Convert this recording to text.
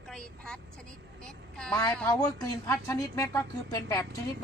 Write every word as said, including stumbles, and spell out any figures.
กรีนพัทชนิดเม็ดค่ะ My Power Green Plus ชนิดเม็ดก็คือเป็นแบบชนิด